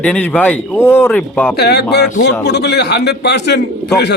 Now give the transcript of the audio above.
Danish ভাই, ওরে বাপ, একবার ঠোঁট প্রোটোকলে 100% ফ্রেশ।